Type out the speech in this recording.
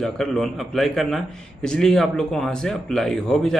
जाकर loan apply करना है। इसलिए आप लोग को वहाँ से अप्लाई हो भी जाए।